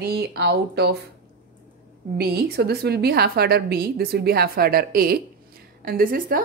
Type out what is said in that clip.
Out of B. So this will be half adder B, this will be half adder A, and this is the